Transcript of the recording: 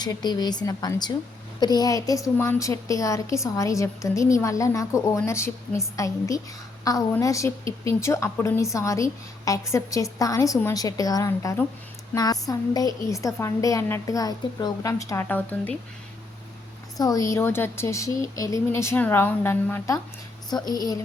శెట్టి వేసిన పంచు. ప్రియ అయితే సుమన్ శెట్టి గారికి సారీ చెప్తుంది. నీ వల్ల నాకు ఓనర్షిప్ మిస్ అయింది, ఆ ఓనర్షిప్ ఇప్పించు, అప్పుడు నీ సారీ యాక్సెప్ట్ చేస్తా అని సుమన్ శెట్టి గారు అంటారు. నా Sunday is the fun day అన్నట్టుగా అయితే ప్రోగ్రామ్ స్టార్ట్ అవుతుంది. సో ఈరోజు వచ్చేసి ఎలిమినేషన్ రౌండ్ అనమాట. సో ఈ